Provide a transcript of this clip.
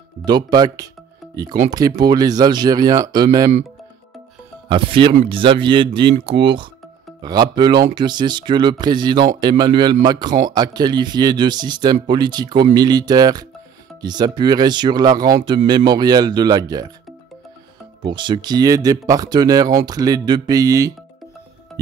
D'opaque, y compris pour les Algériens eux-mêmes, affirme Xavier Dincourt, rappelant que c'est ce que le président Emmanuel Macron a qualifié de système politico-militaire qui s'appuierait sur la rente mémorielle de la guerre. Pour ce qui est des partenaires entre les deux pays,